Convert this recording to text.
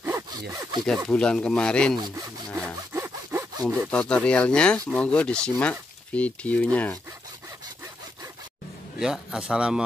3 bulan kemarin. Nah, untuk tutorialnya monggo disimak videonya. Ya, assalamualaikum.